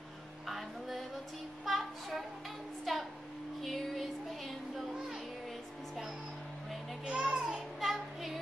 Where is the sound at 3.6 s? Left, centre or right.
Centre.